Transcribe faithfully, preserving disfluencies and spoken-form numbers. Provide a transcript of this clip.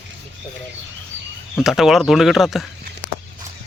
ಒಂದು ತಟ್ಟ ಒಳಗೆ ದುಂಡು ಗಿಟ್ರತ್ತ.